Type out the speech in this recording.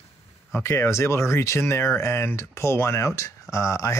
Okay, I was able to reach in there and pull one out. I